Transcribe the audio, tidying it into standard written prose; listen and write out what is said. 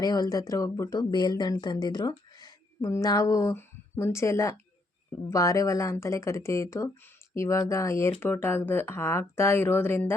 ಹೊಲದ ಹತ್ರ ಹೋಗ್ಬಿಟ್ಟು ಬೇಲ್ದಂಡು ತಂದಿದ್ದರು. ನಾವು ಮುಂಚೆ ಎಲ್ಲ ಬಾರೆ ಹೊಲ ಅಂತಲೇ ಕರಿತಿತ್ತು. ಇವಾಗ ಏರ್ಪೋರ್ಟ್ ಆಗ್ತಾ ಇರೋದ್ರಿಂದ.